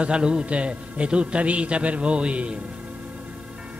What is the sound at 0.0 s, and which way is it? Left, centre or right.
Music, centre.